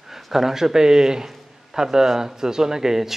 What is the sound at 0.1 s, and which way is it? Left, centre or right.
A man's voice, centre.